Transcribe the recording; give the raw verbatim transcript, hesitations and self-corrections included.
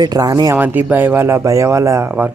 రాణి అవంతిబాయి వాళ్ళ భయ వాళ్ళ వర్క్.